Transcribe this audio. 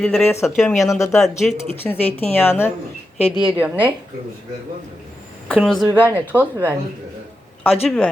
Liraya satıyorum. Yanında da cilt için zeytinyağını hediye ediyorum. Ne? Kırmızı biber var mı? Kırmızı biber ne? Toz biber mi? Toz biber. Acı biber.